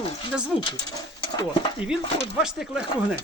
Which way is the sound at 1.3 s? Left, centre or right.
Left.